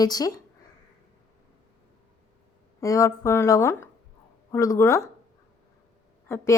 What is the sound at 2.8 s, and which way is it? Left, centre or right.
A woman's voice, centre.